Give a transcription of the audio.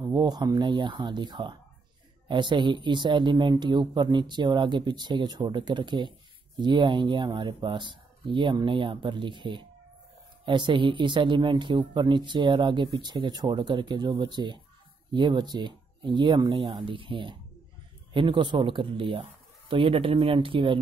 वो हमने यहाँ लिखा। ऐसे ही इस एलिमेंट के ऊपर नीचे और आगे पीछे के छोड़ कर के ये आएंगे हमारे पास, ये हमने यहाँ पर लिखे। ऐसे ही इस एलिमेंट के ऊपर नीचे और आगे पीछे के छोड़ करके जो बचे ये बचे, ये हमने यहाँ लिखे हैं। इनको सोल्व कर लिया तो ये डिटर्मिनेंट की वैल्यू।